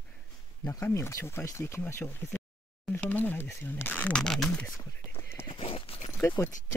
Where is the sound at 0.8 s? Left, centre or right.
Left.